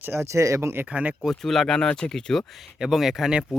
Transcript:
আছে এবং এখানে কচু লাগানো আছে কিছু এবং এখানে।